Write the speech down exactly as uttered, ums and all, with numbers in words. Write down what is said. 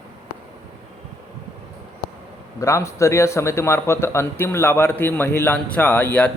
ग्रामस्तरीय समितीमार्फत अंतिम लाभार्थी महिलांच्या यादी.